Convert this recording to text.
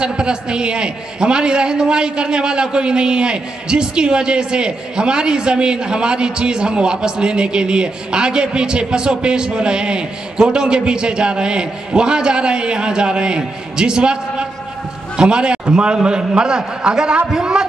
सरपरस्त नहीं है, हमारी रहनुमाई करने वाला कोई नहीं है, जिसकी वजह से हमारी ज़मीन, हमारी चीज़ हम वापस लेने के लिए आगे पीछे पसो पेश हो रहे हैं, कोर्टों के पीछे जा रहे हैं, वहाँ जा रहे हैं, यहाँ जा रहे हैं। जिस वक्त हमारे मर्द, अगर आप हिम्मत।